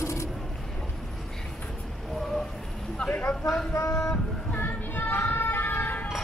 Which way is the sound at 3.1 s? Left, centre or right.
Left.